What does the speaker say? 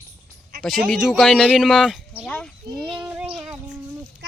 પછી બીજું કાંઈ નવીનમાં?